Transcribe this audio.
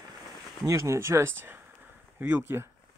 Нижняя часть вилки.